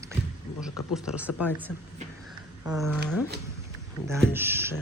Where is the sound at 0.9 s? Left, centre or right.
Centre.